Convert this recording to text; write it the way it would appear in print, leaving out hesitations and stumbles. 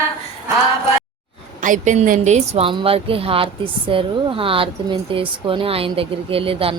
అయిపోయిందండి. స్వామివారికి హారతి ఇస్తారు. హారతి మేము తీసుకొని ఆయన దగ్గరికి వెళ్ళి దండం.